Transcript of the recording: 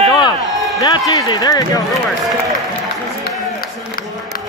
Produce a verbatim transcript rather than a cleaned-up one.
Go up. That's easy. There you go. Good work.